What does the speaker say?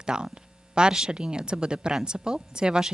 Breakdown. Перша лінія — це буде principal, це є ваша.